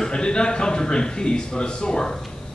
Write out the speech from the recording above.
I did not come to bring peace, but a sword.